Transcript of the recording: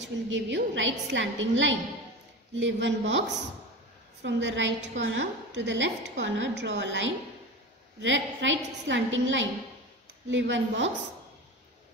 Will give you right slanting line. Leave one box. From the right corner to the left corner, draw a line, right slanting line. Leave one box.